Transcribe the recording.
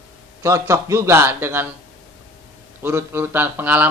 Cocok juga dengan urut-urutan pengalaman.